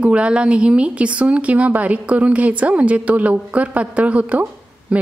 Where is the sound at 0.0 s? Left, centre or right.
Centre.